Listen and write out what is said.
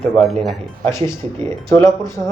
वाढले नाही अशी स्थिती आहे. सोलापूरसह.